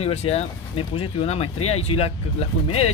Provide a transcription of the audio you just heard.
Universidad me puse a estudiar una maestría y sí la culminé.